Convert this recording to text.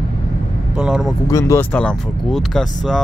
Până la urmă, cu gândul ăsta l-am făcut, ca să